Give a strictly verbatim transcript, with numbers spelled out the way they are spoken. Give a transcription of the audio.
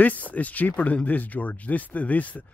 This is cheaper than this, George. This, this.